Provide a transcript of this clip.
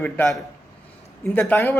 விட்டார். இந்த தகவல்.